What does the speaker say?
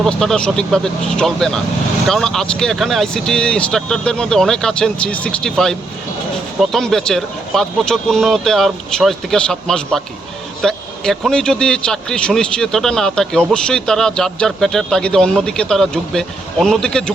ব্যবস্থাটা সঠিকভাবে চলবে না। কারণ আজকে এখানে আইসিটি ইনস্ট্রাক্টরদের মধ্যে অনেক আছেন 365 প্রথম ব্যাচের 5 বছর পূর্ণ হতে আর 6 থেকে 7 মাস বাকি। তা এখনই যদি চাকরি সুনিশ্চয়তাটা না থাকে, অবশ্যই তারা যার যার পেটের তাগিদে অন্যদিকে তারা ঝুঁকবে, অন্যদিকে।